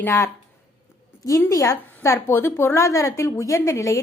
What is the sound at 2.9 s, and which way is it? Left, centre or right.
A woman's voice, left.